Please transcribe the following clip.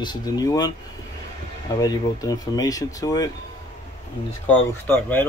This is the new one. I already wrote the information to it, and this car will start right